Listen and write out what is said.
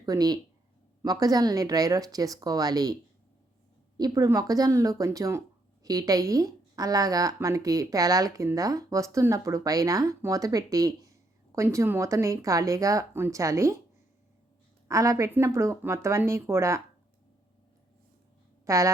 కొని మొక్కజొన్నల్ని dry roast చేసుకోవాలి. ఇప్పుడు మొక్కజొన్నలు కొంచెం హీట్ అయ్యి అలాగా మనకి పేలాల కింద వస్తున్నప్పుడు పైన మూత పెట్టి కొంచెం మూతని ఖాళీగా ఉంచాలి. అలా పెట్టినప్పుడు మొత్తం అన్నీ కూడా పేలాలు.